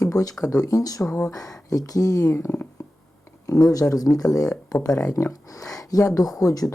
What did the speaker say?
Стібочка до іншого, які ми вже розмітили попередньо. Я доходжу.